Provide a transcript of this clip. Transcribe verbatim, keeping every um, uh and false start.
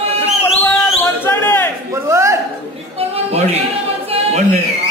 Triple one, one side. Body one minute.